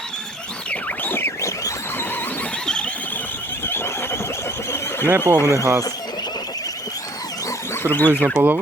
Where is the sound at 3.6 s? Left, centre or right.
Left.